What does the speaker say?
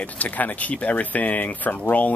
To kind of keep everything from rolling.